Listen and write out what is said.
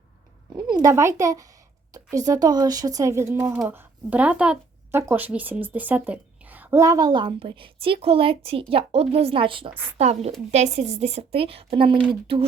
Давайте, з-за того, що це від мого брата, також 8 з 10. Лава лампи. Цій колекції я однозначно ставлю 10 з 10. Вона мені дуже.